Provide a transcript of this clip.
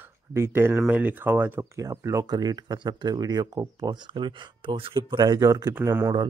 Detail में लिखा हुआ है, जो कि आप लोग रीड कर सकते हो वीडियो को पॉज करके। तो उसकी प्राइस और कितने मॉडल।